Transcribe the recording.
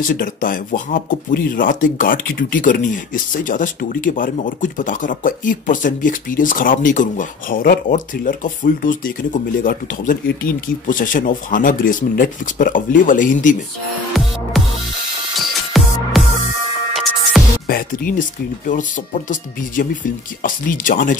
से डरता है। वहां आपको पूरी रात एक गार्ड की ड्यूटी करनी है। इससे ज्यादा स्टोरी के बारे में और कुछ बताकर आपका 1% भी एक्सपीरियंस खराब नहीं करूंगा। हॉरर और थ्रिलर का फुल डोज देखने को मिलेगा 2018 की पोसेशन ऑफ हाना ग्रेस में, नेटफ्लिक्स पर अवेलेबल है हिंदी में। बेहतरीन स्क्रीन प्ले और जबरदस्त बीजीएम फिल्म की असली जान है।